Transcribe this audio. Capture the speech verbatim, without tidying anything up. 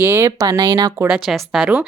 ఏ పనైనా కూడా చేస్తారు.